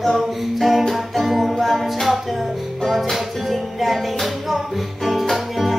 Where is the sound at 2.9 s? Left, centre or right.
Centre.